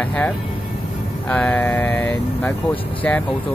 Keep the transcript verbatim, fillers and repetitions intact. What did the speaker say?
I have, and my coach Sam also.